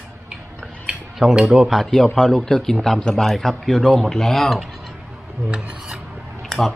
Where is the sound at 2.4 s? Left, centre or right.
Centre.